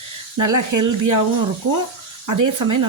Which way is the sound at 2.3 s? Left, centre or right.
Right.